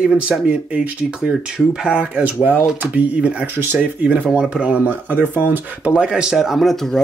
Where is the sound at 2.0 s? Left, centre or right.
Right.